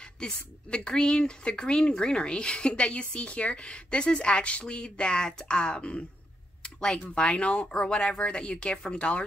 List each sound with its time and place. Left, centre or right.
0.2 s a woman's voice: left